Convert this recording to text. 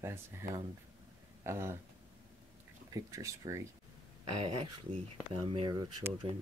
Basset Hound picture spree. I actually found Marigold Children.